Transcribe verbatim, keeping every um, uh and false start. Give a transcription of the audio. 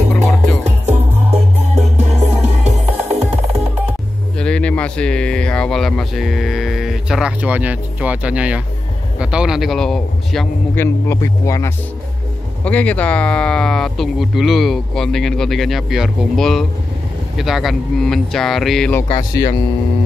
Purworejo. Jadi ini masih awalnya masih cerah cuacanya, cuacanya ya. Gak tahu nanti kalau siang mungkin lebih panas. Oke, kita tunggu dulu kontingen-kontingennya biar kumpul. Kita akan mencari lokasi yang